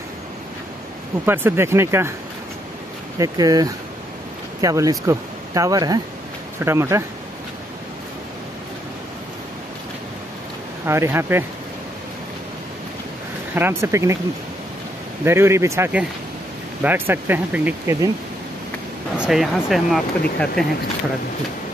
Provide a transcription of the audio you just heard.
ऊपर से देखने का एक क्या बोले इसको, टावर है छोटा मोटा। और यहाँ पे आराम से पिकनिक दरी उरी बिछा के बैठ सकते हैं पिकनिक के दिन। अच्छा, यहाँ से हम आपको दिखाते हैं कुछ थोड़ा, देखिए।